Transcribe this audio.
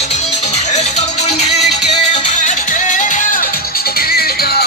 सपने के मैं तेरा।